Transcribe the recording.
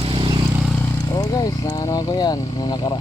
Oh guys, na ano ko yan. Nung